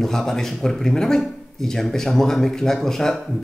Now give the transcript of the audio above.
Nos aparece por primera vez y ya empezamos a mezclar cosas.